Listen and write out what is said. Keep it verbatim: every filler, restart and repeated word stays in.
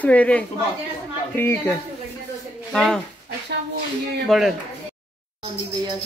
सवेरे ठीक है। हाँ। अच्छा, वो ये बड़े।